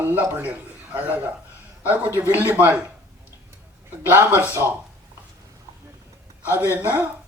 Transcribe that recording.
நல்லா பண்ணியிருக்கு அழகாக. அது கொஞ்சம் வில்லி மாதிரி கிளாமர் சாங். அது என்ன?